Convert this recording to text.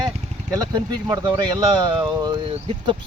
ಎಲ್ಲ ಕನ್ಫ್ಯೂಸ್ ಮಾಡ್ತಾವ್ರೆ, ಎಲ್ಲ ದಿಕ್ಕು.